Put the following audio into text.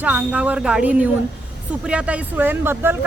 अंगावर गाडी नेऊन सुप्रियाताई सुळेंबद्दल.